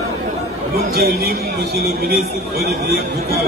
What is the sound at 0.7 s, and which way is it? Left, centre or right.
A man's voice, right.